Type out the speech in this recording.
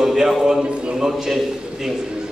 On their own will not change the things in.